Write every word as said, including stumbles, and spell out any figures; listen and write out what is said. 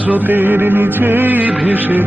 স্রোতের নিচেই ভেসে।